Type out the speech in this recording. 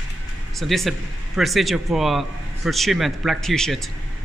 So this is a procedure for pretreatment black t-shirt.